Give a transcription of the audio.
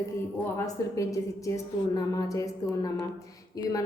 ఓ ఆస్తులు పెంచేసి ఇచ్చేస్తూ ఉన్నామా, చేస్తూ ఉన్నామా? ఇవి మనం.